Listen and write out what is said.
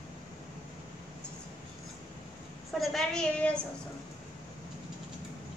For the battery areas also.